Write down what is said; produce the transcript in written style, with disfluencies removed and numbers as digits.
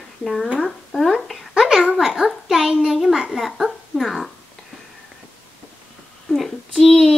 Đó, ớt. Ớt này không phải ớt cay nha các bạn, là ớt ngọt. Chia.